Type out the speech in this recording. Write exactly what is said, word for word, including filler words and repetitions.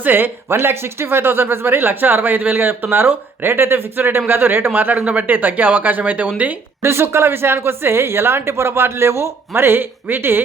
One lakh sixty five thousand friends. మరి లక్ష అరవై ఐదు వేలుగా చెప్తున్నారు. రేట్ అయితే ఫిక్స్ రేట్ ఏం కాదు, రేటు మాట్లాడుకున్న బట్టి తగ్గే అవకాశం అయితే ఉంది. సుక్కల విషయానికి వస్తే ఎలాంటి పొరపాట్లు లేవు. మరి వీటి.